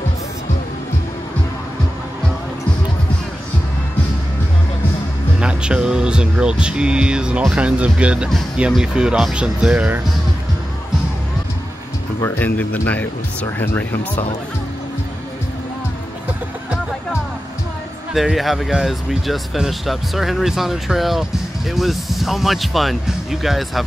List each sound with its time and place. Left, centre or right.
5.4 s speech: centre
12.4 s speech: left
18.1 s speech: centre